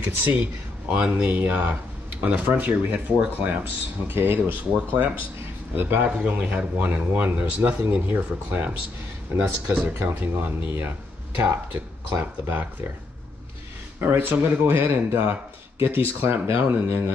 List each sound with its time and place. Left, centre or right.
0.0 s speech: right
9.9 s speech: right
14.0 s speech: right